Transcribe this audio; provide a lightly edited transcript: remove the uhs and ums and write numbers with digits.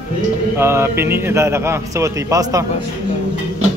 پینی دا دغه څه ورته پاستا.